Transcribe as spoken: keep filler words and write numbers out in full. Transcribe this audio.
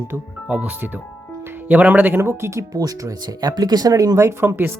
কিন্তু অবস্থিত। এবার আমরা দেখে নেব কী কী পোস্ট রয়েছে। Application are invite from pay.